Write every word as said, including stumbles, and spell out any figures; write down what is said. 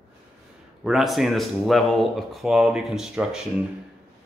We're not seeing this level of quality construction.